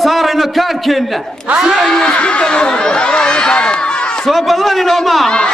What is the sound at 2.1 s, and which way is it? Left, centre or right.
Chatter, left.